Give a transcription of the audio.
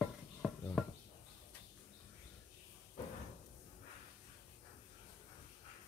Rồi.